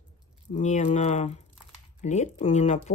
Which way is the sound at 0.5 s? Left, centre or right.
Centre.